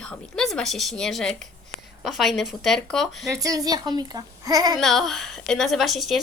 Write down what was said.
Chomik. Nazywa się Śnieżek. Ma fajne futerko. Recenzja chomika. No, nazywa się Śnieżek.